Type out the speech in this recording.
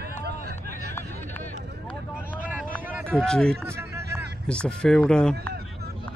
Gurjeet is the fielder.